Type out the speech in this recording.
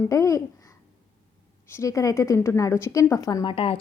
అంటే శ్రీకర్ అయితే తింటున్నాడు చికెన్ పఫ్ అనమాట.